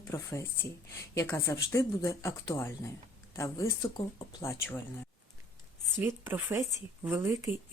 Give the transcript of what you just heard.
Професії, яка завжди буде актуальною та високооплачувальною. Світ професій великий.